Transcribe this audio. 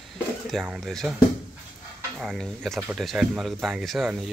त्यहाँ आउँदैछ। अनि यतापट्टि साइडमा अलिकति बाँकी छ। अनि।